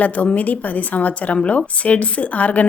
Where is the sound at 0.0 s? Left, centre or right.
Left.